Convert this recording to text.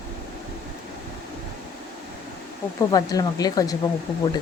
உப்பு பத்தலை மக்களே, கொஞ்சமாக உப்பு போட்டு.